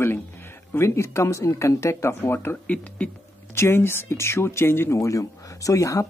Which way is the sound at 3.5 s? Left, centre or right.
Left.